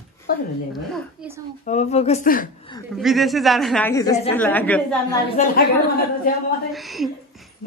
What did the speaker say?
अब पो कस्तो विदेशै जान लाग्यो जस्तो लाग्यो। जान लाग्यो।